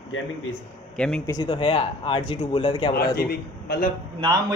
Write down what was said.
Gaming PC. Gaming PC तो है, RG2 बोला था, क्या बोला था तू? मतलब नाम।